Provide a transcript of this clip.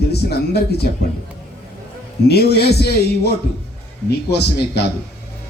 తెలిసిన అందరికీ చెప్పండి. నీవు వేసే ఈ ఓటు నీకోసమే కాదు.